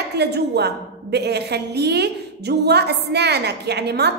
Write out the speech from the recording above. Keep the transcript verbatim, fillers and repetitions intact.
لجوا، خليه جوا أسنانك، يعني ما.